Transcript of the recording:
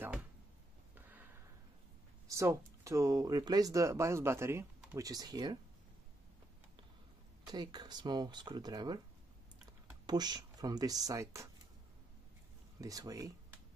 Down. So to replace the BIOS battery, which is here, take small screwdriver, push from this side this way.